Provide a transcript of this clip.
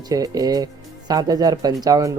છે એ 7055.